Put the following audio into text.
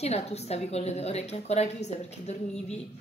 Stamattina tu stavi con le orecchie ancora chiuse perché dormivi.